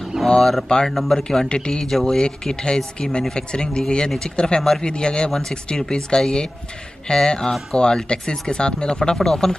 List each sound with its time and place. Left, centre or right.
0.3 s speech: centre
0.9 s speech: centre
1.5 s speech: left